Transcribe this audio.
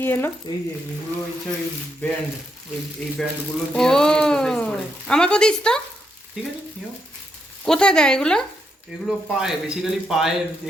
কি এলো? এই যে এগুলো হচ্ছে ওই ব্যান্ড, এই ব্যান্ডগুলো দিয়ে ও, এক্সারসাইজ করে। আমাকেও দিস তো। ঠিক আছে, নিও। কোথায় দেয় এগুলো? এগুলো পায়ে, বেসিক্যালি পায়ের।